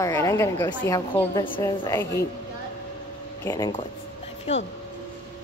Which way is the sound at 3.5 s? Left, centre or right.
Centre.